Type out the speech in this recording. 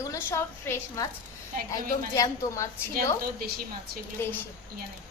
এগুলো সব ফ্রেশ মাছ, একদম জ্যান্ত মাছ ছিল, জ্যান্ত দেশি মাছ, এগুলো দেশি। ইয়া নেই।